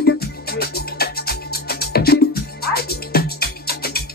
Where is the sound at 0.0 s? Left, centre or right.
Left.